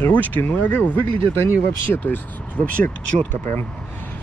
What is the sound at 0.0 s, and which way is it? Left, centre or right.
Speech, left.